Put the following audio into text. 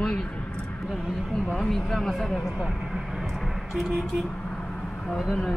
ꯃꯣꯏꯒꯤꯁꯦ꯫ ꯑꯗꯨꯅ ꯍꯧꯖꯤꯛ ꯄꯨꯡ 12 ꯃꯤꯅꯤꯠ 15 ꯆꯠꯂꯦꯕꯀꯣ꯫ ꯑꯗꯨꯅ꯫